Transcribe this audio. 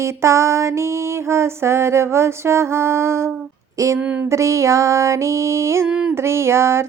তানিহ সর্বশঃ। ইন্দ্রিয়াণি।